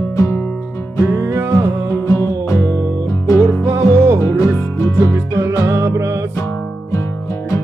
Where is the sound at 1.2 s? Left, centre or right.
Right.